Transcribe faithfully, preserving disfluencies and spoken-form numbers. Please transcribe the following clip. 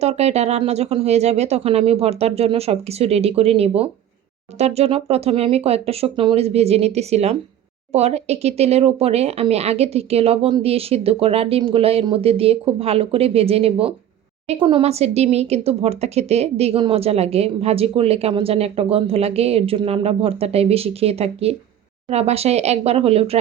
তরকারিটা রান্না যখন হয়ে যাবে তখন আমি ভর্তার জন্য সব কিছু রেডি করে নিব। ভর্তার জন্য প্রথমে আমি কয়েকটা শুকনো মরিচ ভেজে নিতেছিলাম। পর একই তেলের উপরে আমি আগে থেকে লবণ দিয়ে সিদ্ধ করা ডিমগুলো এর মধ্যে দিয়ে খুব ভালো করে ভেজে নেব। যে কোনো মাছের ডিমই কিন্তু ভর্তা খেতে দ্বিগুণ মজা লাগে, ভাজি করলে কেমন যেন একটা গন্ধ লাগে, এর জন্য আমরা ভর্তাটাই বেশি খেয়ে থাকি। আমরা বাসায় একবার হলেও ট্রাই।